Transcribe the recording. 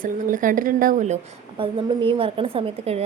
നിങ്ങൾ കണ്ടിട്ടുണ്ടാവുമല്ലോ. അപ്പോൾ അത് നമ്മൾ മീൻ വറക്കണ സമയത്ത് കഴുകാൻ.